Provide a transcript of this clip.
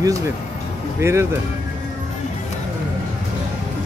100.000 verirdi.